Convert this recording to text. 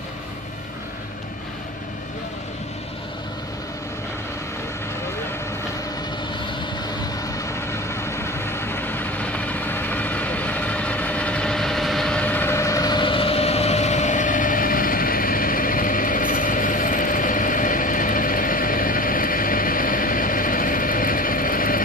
(no speech)